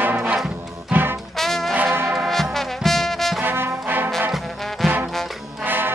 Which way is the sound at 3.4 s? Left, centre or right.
Right.